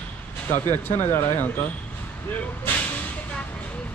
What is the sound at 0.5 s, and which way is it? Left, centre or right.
Speech, left.